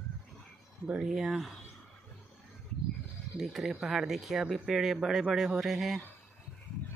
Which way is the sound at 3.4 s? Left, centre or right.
Centre.